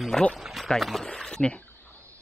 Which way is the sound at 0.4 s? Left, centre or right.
Centre.